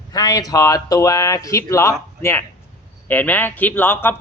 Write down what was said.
ให้ถอดตัวคลิปล็อกเนี่ย เห็นไหมคลิปล็อกก็